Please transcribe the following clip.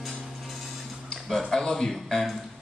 But I love you, and